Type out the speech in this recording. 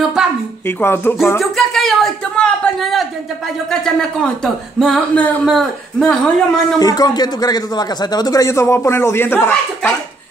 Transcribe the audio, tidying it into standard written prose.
No para mí. Y cuando tú... ¿Y tú crees que tú me vas a poner los dientes para yo casarme con esto? Mejor lo mando. ¿Y con quién tú crees que tú te vas a casar? ¿Tú crees que yo te voy a poner los dientes para...?